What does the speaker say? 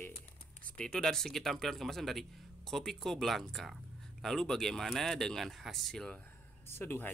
Seperti itu dari segi tampilan kemasan dari Kopiko Blanca. Lalu bagaimana dengan hasil seduhannya?